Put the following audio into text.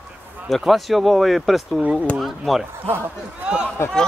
Jel kvasio ovaj prst u more?